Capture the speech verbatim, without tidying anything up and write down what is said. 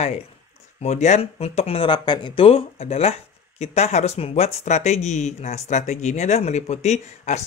Kemudian untuk menerapkan itu adalah kita harus membuat strategi. Nah, strategi ini adalah meliputi.